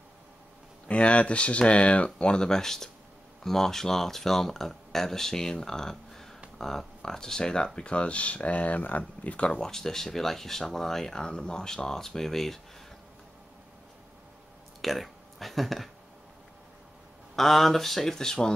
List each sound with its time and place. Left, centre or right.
0.8 s speech: left
9.5 s speech: centre
14.8 s speech: centre
17.4 s speech: centre